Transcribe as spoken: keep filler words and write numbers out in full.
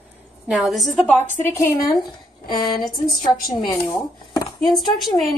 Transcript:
Now this is the box that it came in, and its instruction manual. The instruction manual